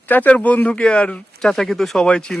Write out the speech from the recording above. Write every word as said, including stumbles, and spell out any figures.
চাচার বন্ধুকে আর চাচাকে তো সবাই চিনে।